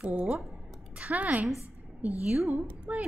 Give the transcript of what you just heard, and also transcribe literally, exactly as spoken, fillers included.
four times u minus.